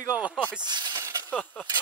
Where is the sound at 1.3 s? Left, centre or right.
Left.